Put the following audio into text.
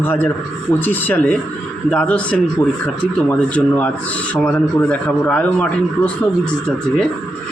2025 সালে দ্বাদশ শ্রেণীর পরীক্ষার্থী, তোমাদের জন্য আজ সমাধান করে দেখাবো রায় মার্টিন প্রশ্ন বিচিত্রা থেকে।